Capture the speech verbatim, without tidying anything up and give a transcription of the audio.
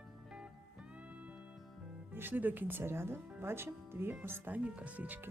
Дійшли до кінця ряду, бачимо дві останні косички.